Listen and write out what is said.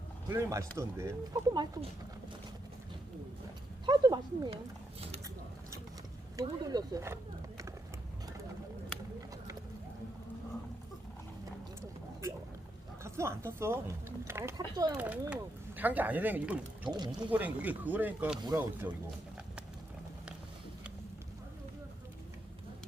클램이 맛있던데. 타코 맛있어. 타도 맛있네요. 너무 돌렸어요. 귀여워. 탔어 안 탔어? 아, 탔죠요. 탄 게 아니라니까. 이거 저거 무슨 거라니까. 이게 그거라니까. 뭐라고 있어 이거.